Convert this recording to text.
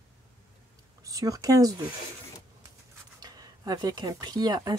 Sur 15-2 avec un pli à 1